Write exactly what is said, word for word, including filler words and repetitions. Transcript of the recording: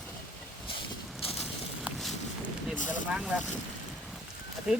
เต็มกระมังแล้ว ถือ